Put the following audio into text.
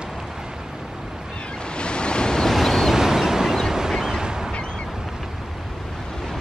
(no speech)